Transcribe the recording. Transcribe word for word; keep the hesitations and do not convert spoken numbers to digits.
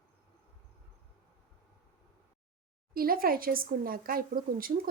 ఇలా ఫ్రై చేసుకున్నాక ఇప్పుడు కొంచెం.